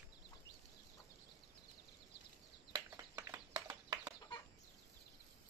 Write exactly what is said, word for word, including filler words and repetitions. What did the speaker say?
(no speech)